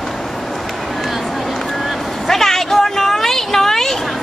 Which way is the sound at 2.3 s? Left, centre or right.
Centre.